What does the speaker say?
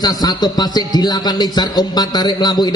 Satu passing dilakukan Nizar, umpan tarik melambung.